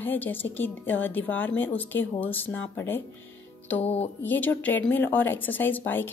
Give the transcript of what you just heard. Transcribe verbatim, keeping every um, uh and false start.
है, जैसे कि दीवार में उसके होल्स ना पड़े। तो ये जो ट्रेडमिल और एक्सरसाइज बाइक।